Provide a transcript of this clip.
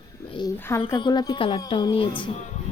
এই হালকা গোলাপি কালারটাও নিয়েছি।